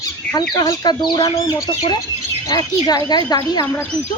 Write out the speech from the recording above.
হালকা হালকা দৌড়ানোর মতো করে একই জায়গায় দাঁড়িয়ে আমরা কিন্তু।